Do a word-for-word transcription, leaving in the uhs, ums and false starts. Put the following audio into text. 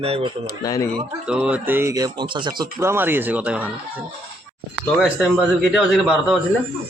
নাই বৰ্তমান। নাই নেকি? তো এই পঞ্চাছ একশত পূৰা মাৰি আছে গোটেইখন। তো গাইছ, টাইম বাজিল, কেতিয়া বাজিলে? বাৰটা বাজিলে।